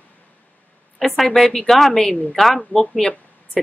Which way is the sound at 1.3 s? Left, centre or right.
Centre.